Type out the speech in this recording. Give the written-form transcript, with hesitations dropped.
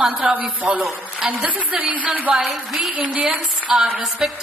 Mantra we follow. And this is the reason why we Indians are respected.